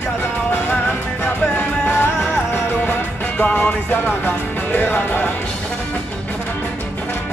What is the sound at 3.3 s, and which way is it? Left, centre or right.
Music, centre.